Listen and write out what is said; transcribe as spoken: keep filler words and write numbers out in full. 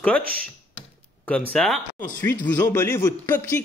Scotch, comme ça. Ensuite, vous emballez votre papier.